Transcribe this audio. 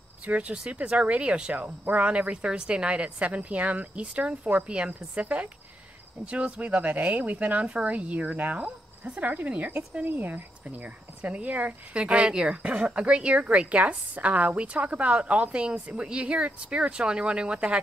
Spiritual Soup is our radio show. We're on every Thursday night at 7 p.m. Eastern, 4 p.m. Pacific. And Jules, we love it, eh? We've been on for a year now. Has it already been a year? It's been a year. It's been a year. It's been a year. It's been a great year. A great year, great guests. We talk about all things. You hear it spiritual and you're wondering what the heck.